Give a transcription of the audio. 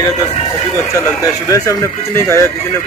तो सभी को अच्छा लगता है। सुबह से हमने कुछ नहीं खाया, किसी ने।